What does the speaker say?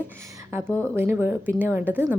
അപ്പോൾ ഇതിന് പിന്നെ വേണ്ടത്.